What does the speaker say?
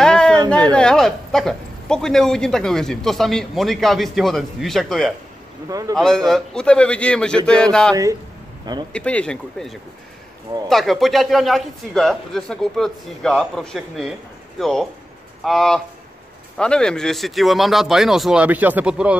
Ne, hele, takhle. Pokud neuvidím, tak neuvěřím. To samý Monika, vy z těhotenství, víš, jak to je. No, dobrý, ale u tebe vidím, že to je na... Ano. I peněženku, i peněženku. No. Tak, pojď, já ti dám nějaký cíga, protože jsem koupil cíga pro všechny, jo. A já nevím, že jestli ti, vole, mám dát vajnos, vole, abych tě asi nepodporoval.